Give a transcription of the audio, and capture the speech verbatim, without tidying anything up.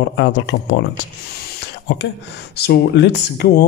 Other component. Okay, so let's go.